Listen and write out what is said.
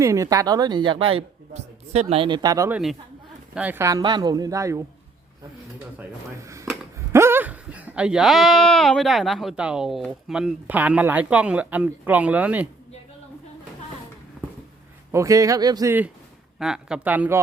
นี่ตัดเอาเลยนี่อยากได้ เส้นไหนนี่ตัดเอาเลยนี่ ใช่คานบ้านผมนี่ได้อยู่ นี่ก็ใส่เข้าไป ไอ้ยาไม่ได้นะโอ้ยเต่ามันผ่านมาหลายกล้องแล้วอันกล่องแล้วนะนี่ เดี๋ยวก็ลงเครื่องซักผ้า โอเคครับ FC นะกัปตันก็